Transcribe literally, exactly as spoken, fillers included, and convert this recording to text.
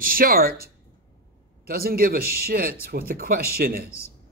Chart doesn't give a shit what the question is.